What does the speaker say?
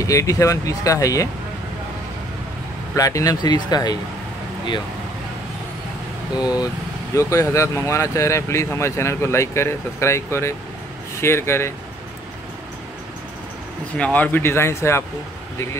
87 piece का है ये, प्लैटिनम सीरीज़ का है ये। जी हाँ। तो जो कोई हज़रत मंगवाना चाह रहे हैं प्लीज़ हमारे चैनल को लाइक करें, सब्सक्राइब करें, शेयर करें। इसमें और भी डिज़ाइंस है, आपको देख लीजिए।